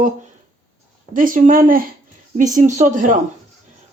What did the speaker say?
Десь у мене 800 грам.